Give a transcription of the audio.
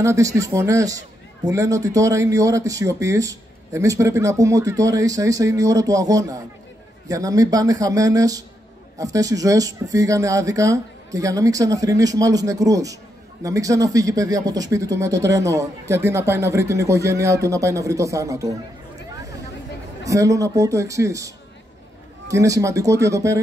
Απέναντι στις φωνές που λένε ότι τώρα είναι η ώρα της σιωπής, εμείς πρέπει να πούμε ότι τώρα ίσα ίσα είναι η ώρα του αγώνα. Για να μην πάνε χαμένες αυτές οι ζωές που φύγανε άδικα και για να μην ξαναθρηνήσουμε άλλους νεκρούς. Να μην ξαναφύγει παιδί από το σπίτι του με το τρένο και αντί να πάει να βρει την οικογένειά του, να πάει να βρει το θάνατο. Θέλω να πω το εξής. Και είναι σημαντικό ότι εδώ πέρα.